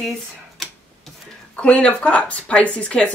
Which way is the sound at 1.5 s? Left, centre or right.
Centre.